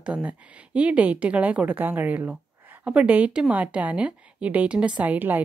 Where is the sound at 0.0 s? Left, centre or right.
Centre.